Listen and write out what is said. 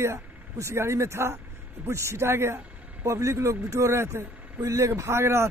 गया, कुछ गाड़ी में था, कुछ छिटा गया। पब्लिक लोग बिटोर रहे थे, कोई लेके भाग रहा।